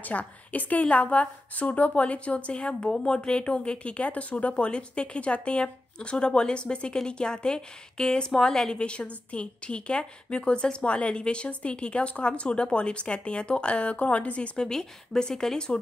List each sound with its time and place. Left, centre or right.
0.0 s a woman's voice: left; by 8.7 s centre
8.7 s a woman's voice: left
14.6 s speech: centre